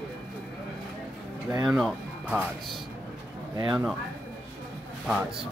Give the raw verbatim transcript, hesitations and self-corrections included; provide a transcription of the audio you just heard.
They are not parts. They are not parts.